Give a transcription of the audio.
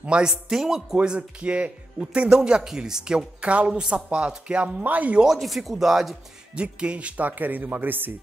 Mas tem uma coisa que é o tendão de Aquiles, que é o calo no sapato, que é a maior dificuldade de quem está querendo emagrecer.